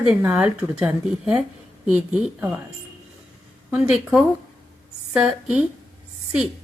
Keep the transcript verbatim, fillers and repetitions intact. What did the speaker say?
دے نال جڑ جاندی ہے ای دی آواز۔ ہن دیکھو، س ای سی۔